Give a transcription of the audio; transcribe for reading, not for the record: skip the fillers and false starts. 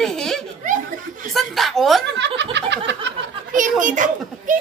Isang taon? Kita.